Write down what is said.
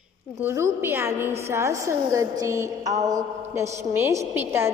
گرو پیاری سادھ سنگت جی، آؤ دشمیش پتا۔